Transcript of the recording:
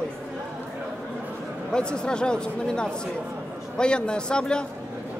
Бойцы сражаются в номинации «Военная сабля».